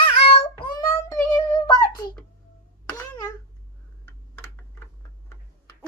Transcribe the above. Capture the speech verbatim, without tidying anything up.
Uh-oh.